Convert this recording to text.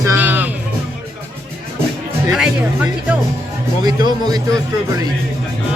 นี่ อะไรเดี๋ยวมอคิโต้ Mojito, mojito strawberry.